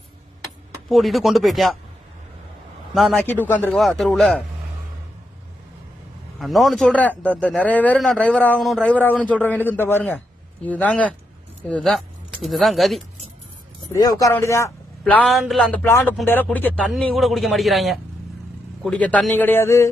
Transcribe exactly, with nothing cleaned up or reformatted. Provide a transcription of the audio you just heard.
போட்டுட்டு கொண்டு போயிட்டான். நான் நக்கிட்டு உட்காந்துருக்கவா தெருவுல? இன்னொன்னு சொல்றேன், இந்த இந்த நிறைய பேர் நான் டிரைவர் ஆகணும் டிரைவர் ஆகணும்னு சொல்றவங்களுக்கு இந்த பாருங்க, இதுதாங்க, இதுதான் இதுதான் கதி. இப்படியே உட்கார வேண்டியதான். பிளான்ட்ல அந்த பிளான்ட் புண்டையில குடிக்க தண்ணி கூட குடிக்க மாட்டேங்கிறாங்க. குடிக்க தண்ணி கிடையாது.